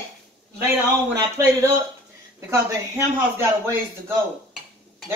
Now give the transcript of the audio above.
Later on when I plate it up, because the ham hocks got a ways to go.